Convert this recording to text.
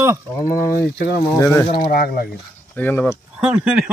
তখন মনে হয় ইচ্ছে করে মামা ফোন করে আমার রাগ লাগে। এখানে বাপ।